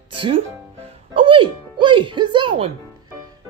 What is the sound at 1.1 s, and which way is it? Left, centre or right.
Speech, centre.